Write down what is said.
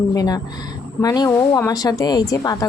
না, মানে ও আমার সাথে এই যে পাতা।